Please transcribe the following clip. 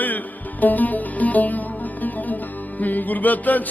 Gurbetten.